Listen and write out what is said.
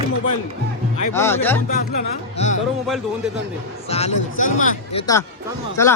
Mobile iPhone हा, का? कोणता असला ना, सर्व मोबाईल धुवून देतात ते. चालेल, चल मा येता, चला.